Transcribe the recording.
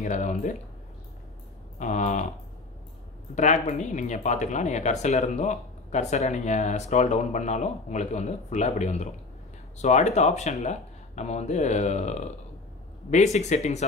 அப்படிங்கிறத வந்து ட்ராக் பண்ணி நீங்கள் பார்த்துக்கலாம். நீங்கள் கர்சரில் இருந்தும் கர்சரை நீங்கள் ஸ்க்ரால் டவுன் பண்ணாலும் உங்களுக்கு வந்து ஃபுல்லாக இப்படி வந்துடும். ஸோ அடுத்த ஆப்ஷனில் நம்ம வந்து பேசிக் செட்டிங்ஸ்.